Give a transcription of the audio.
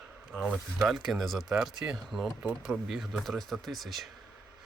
Але педальки не затерті, ну тут пробіг до 300 тисяч.